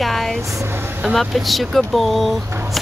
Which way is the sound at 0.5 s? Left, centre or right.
Right.